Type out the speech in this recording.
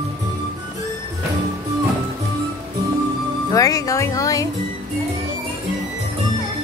Where are you going, Oi?